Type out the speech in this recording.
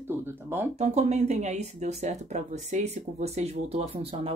Tudo, tá bom? Então comentem aí se deu certo pra vocês, se com vocês voltou a funcionar.